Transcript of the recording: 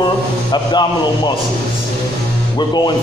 Abdominal muscles. We're going